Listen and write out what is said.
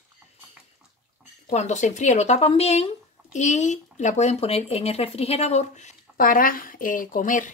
Cuando se enfríe lo tapan bien y la pueden poner en el refrigerador para comer.